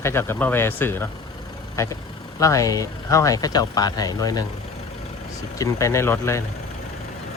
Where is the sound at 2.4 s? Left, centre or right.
Centre.